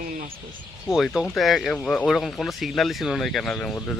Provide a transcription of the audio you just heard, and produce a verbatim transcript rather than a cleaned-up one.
মাছ পেয়েছে? কই, তখন তো এক- ওইরকম কোনো সিগন্যালই ছিল না ওই ক্যানালের মধ্যে।